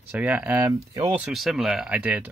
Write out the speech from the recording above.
So yeah, also similar I did